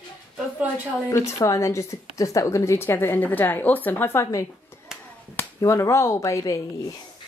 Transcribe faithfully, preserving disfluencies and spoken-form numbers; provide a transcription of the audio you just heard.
Butterfly challenge. Butterfly, and then just the stuff that we're going to do together at the end of the day. Awesome. High five me. You on a roll, baby.